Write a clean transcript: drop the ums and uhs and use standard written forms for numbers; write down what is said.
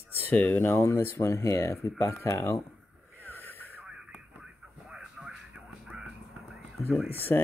2. Now on this one here, if we back out, is it the same?